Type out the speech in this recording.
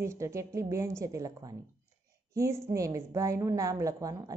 Sister, કેટલી બેન છે તે લખવાની. His name is, ભાઈનું નામ લખવાનું.